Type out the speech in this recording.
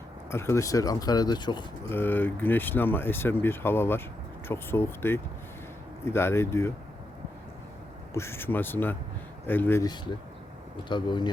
Arkadaşlar, Ankara'da çok güneşli ama esen bir hava var. Çok soğuk değil. İdare ediyor. Kuş uçmasına elverişli. O tabi oynayan.